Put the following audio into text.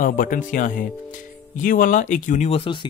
Buttons यहाँ हैं। ये वाला एक यूनिवर्सल।